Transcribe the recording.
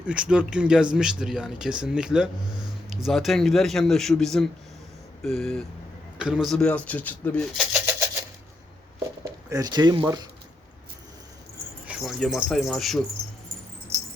3-4 gün gezmiştir yani kesinlikle. Zaten giderken de şu bizim kırmızı beyaz çıtçıtlı bir erkeğim var. Şu an yem atayım ha şu.